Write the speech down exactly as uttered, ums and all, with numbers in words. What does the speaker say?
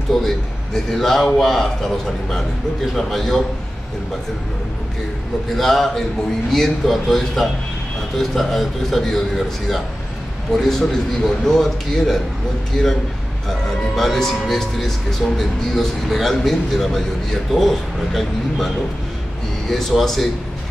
De, desde el agua hasta los animales, ¿no? Que es la mayor, el, el, lo que, lo que da el movimiento a toda esta, a toda esta, a toda esta biodiversidad. Por eso les digo, no adquieran, no adquieran a animales silvestres que son vendidos ilegalmente, la mayoría, todos acá en Lima, ¿no? Y eso hace